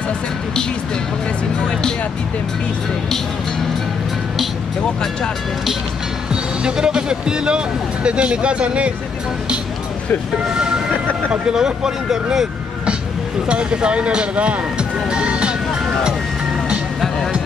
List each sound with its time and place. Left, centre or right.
6.6 s speech: right
10.5 s speech: centre
13.5 s speech: right